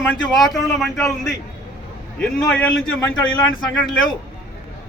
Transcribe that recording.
మంచి వాతావరణంలో మంచిర్యాల ఉంది. ఎన్నో ఏళ్ళ నుంచి మంచిర్యాల ఇలాంటి సంఘటనలు లేవు.